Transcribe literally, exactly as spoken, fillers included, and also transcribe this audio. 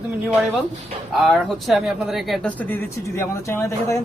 New আরাইভাল। আর হচ্ছে আমি আপনাদের অ্যাড্রেসটা দিয়ে দিচ্ছি, যদি আমাদের চ্যানেলে দেখে থাকেন।